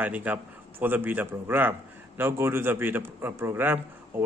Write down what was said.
Signing up for the beta program. Now go to the beta program.